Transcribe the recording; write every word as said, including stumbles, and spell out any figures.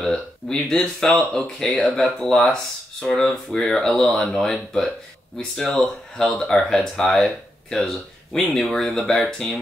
We did felt okay about the loss, sort of. We were a little annoyed, but we still held our heads high because we knew we were the better team.